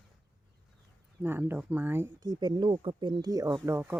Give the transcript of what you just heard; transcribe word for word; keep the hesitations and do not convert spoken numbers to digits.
หนามดอกไม้ที่เป็นลูกก็เป็นที่ออกดอกก็